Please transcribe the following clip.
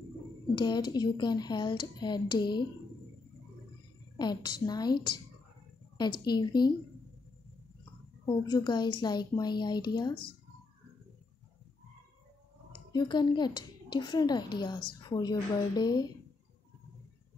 that you can hold at day, at night, at evening. Hope you guys like my ideas. You can get different ideas for your birthday.